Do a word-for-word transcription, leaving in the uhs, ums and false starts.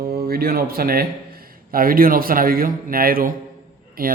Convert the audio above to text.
વિડીયોનો option A આ વિડીયોનો option આવી ગયો ને આયરો. અહીંયા.